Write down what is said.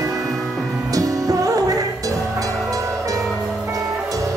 Going.